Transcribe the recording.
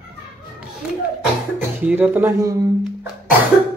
खीरत नाही.